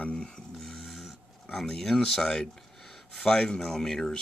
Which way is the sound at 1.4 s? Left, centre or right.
Centre.